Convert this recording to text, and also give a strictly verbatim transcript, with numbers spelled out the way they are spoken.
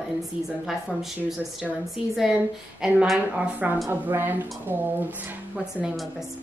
In season. Platform shoes are still in season, and mine are from a brand called, what's the name of this?